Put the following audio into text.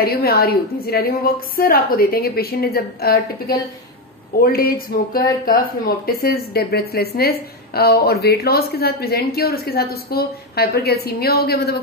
में आ रही होती है। सिनेरियो में वो अक्सर आपको देते हैं कि पेशेंट ने जब typical old age, smoker, cough, hemoptysis, breathlessness और वेट लॉस के साथ प्रेजेंट किया और उसके साथ उसको हाइपरकैल्सीमिया हो गया, मतलब।